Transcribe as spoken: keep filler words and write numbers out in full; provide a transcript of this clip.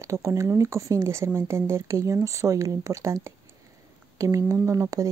Con el único fin de hacerme entender que yo no soy el importante, que mi mundo no puede.